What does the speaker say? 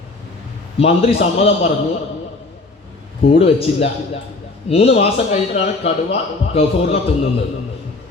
മന്ത്രി സമ്മതം പറഞ്ഞു, കൂട് വെച്ചില്ല. 3 മാസം കഴിഞ്ഞിട്ടാണ് കടുവ ഗഫൂറിനെ തിന്നുന്നത്.